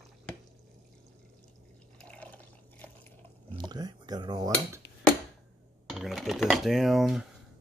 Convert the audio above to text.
Okay, we got it all out. We're going to put this down.